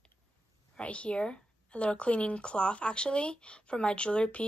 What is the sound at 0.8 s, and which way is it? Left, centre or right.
Speech, left.